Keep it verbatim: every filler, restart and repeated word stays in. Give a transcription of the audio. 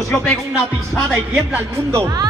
Yo pego una pisada y tiembla el mundo.